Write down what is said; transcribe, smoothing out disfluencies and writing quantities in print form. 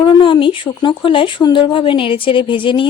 আমি শুকনো খোলায় সুন্দরভাবে নেড়েচেড়ে ভেজে নিয়ে।